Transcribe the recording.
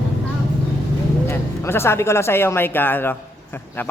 Yan. Ang masasabi ko lang sa iyo, Mike, ano,